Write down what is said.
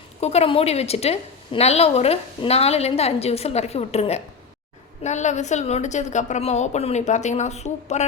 குக்கரை மூடி வச்சுட்டு நல்லா ஒரு 4லேருந்து 5 விசில் வரைக்கும் விட்டுருங்க. நல்லா விசில் முடிச்சதுக்கப்புறமா ஓப்பன் பண்ணி பார்த்தீங்கன்னா சூப்பராக.